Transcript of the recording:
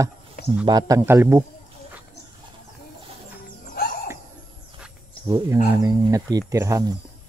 Batang kalbo. Ito yung aming natitirhan.